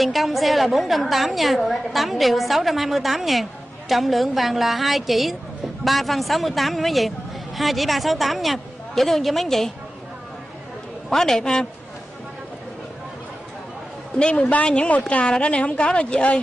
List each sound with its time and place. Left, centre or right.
0.0 s a woman's voice: centre
11.1 s a man's voice: centre
14.1 s a woman's voice: left